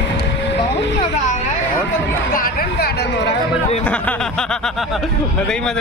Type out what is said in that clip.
बहुत मजा आ रहा है, गार्डन गार्डन हो रहा है। मजा ही मजा।